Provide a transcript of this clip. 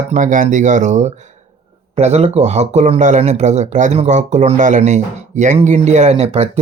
మహాత్మా గాంధీ గారు ప్రజలకు హక్కులు ఉండాలని, ప్రాథమిక హక్కులు ఉండాలని యంగ్ ఇండియా అనే.